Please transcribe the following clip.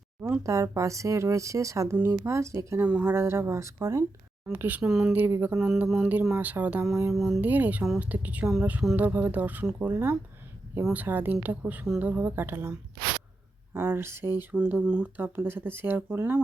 এবং তার পাশে রয়েছে সাধুনিবাস, যেখানে মহারাজরা বাস করেন। রামকৃষ্ণ মন্দির, বিবেকানন্দ মন্দির, মা সারদাময়ের মন্দির, এই সমস্ত কিছু আমরা সুন্দরভাবে দর্শন করলাম এবং সারাদিনটা খুব সুন্দরভাবে কাটালাম। আর সেই সুন্দর মুহূর্ত আপনাদের সাথে শেয়ার করলাম।